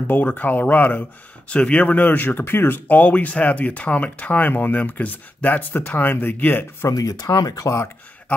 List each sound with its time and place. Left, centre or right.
0.1 s speech: left
1.5 s speech: left
2.9 s speech: left
6.8 s speech: left
7.6 s speech: left